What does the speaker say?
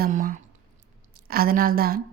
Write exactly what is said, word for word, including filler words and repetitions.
அம்மா. அதனால்தான்.